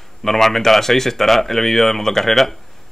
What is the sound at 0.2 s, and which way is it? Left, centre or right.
Speech, centre.